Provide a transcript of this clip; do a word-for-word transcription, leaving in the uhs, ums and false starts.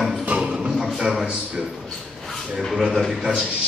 Mutlu olduğumu aktarmak istiyorum. Burada birkaç kişi.